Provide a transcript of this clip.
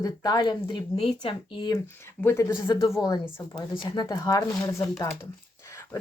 Деталям, дрібницям і будете дуже задоволені собою, досягнете гарного результату.